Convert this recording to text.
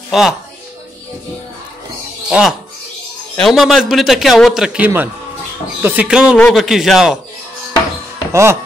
Ó. Ó. É uma mais bonita que a outra aqui, mano. Tô ficando louco aqui já, ó. Ó.